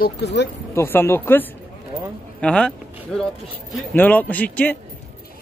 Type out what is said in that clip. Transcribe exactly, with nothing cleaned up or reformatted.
To'qqizlik. To'qson to'qqiz. Aha. Nol oltmish ikki. Nol oltmish ikki.